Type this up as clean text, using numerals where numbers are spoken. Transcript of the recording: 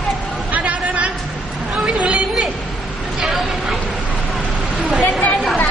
อ่ะดาวเดินมาเอาไปดูลิ้นดิ เล่นได้อยู่นะ